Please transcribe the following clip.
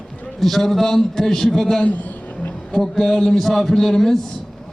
Dışarıdan teşrif eden çok değerli misafirlerimiz.